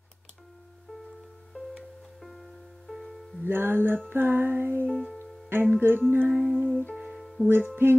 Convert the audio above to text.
Lullaby and good night with pink.